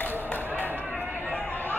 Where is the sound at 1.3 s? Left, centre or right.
Left.